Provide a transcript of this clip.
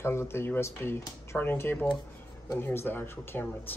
Comes with the USB charging cable. Then here's the actual camera itself.